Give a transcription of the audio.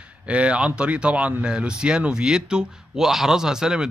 عن طريق طبعا لوسيانو فييتو، واحرزها سالم.